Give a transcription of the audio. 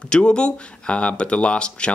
Doable, but the last challenge.